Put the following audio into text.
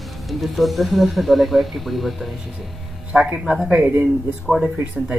কিন্তু 14 সদস্যের দলে কয়েকটি পরিবর্তন এসেছে। সাকিব না থাকায় এদিন স্কোয়াডে ফিরছেন।